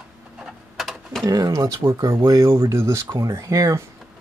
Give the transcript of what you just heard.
And let's work our way over to this corner here.